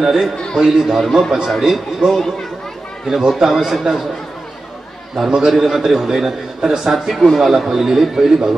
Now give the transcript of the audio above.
अरे? पहिले धर्म पछाडि भोग। किन भोग त आवश्यकता छ, धर्म गरेर मात्रै हुँदैन। तर सात्विक गुणवाला पहिलेले पहिले भगवान।